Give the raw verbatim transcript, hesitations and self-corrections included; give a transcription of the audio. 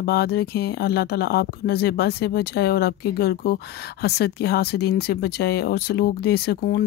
आबाद रखें। अल्लाह ताला आपको नज़र बद से बचाए और आपके घर को हसद के हासिदीन से बचाए और सलूक दे, सुकून।